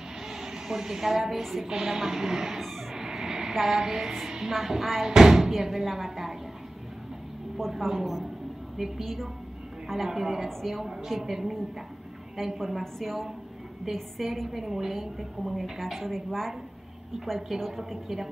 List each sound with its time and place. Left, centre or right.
0.3 s a woman's voice: centre
1.7 s speech: centre
2.6 s a sound: centre
5.0 s speech: centre
7.7 s a woman's voice: centre
17.6 s a woman's voice: centre